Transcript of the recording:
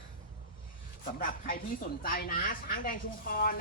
สำหรับใครที่สนใจนะ ช้างแดงชุมพร